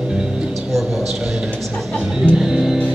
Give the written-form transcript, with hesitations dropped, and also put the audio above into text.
It's horrible Australian accent.